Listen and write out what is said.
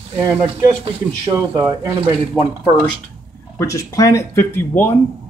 And I guess we can show the animated one first, which is Planet 51.